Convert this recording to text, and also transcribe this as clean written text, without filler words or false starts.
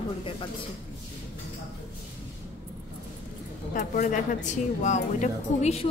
ভরিতে পাচ্ছি। তারপরে দেখাচ্ছি, ওয়াও, এটা খুবই।